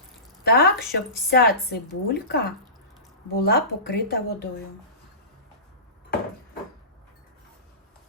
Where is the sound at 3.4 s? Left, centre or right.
Left.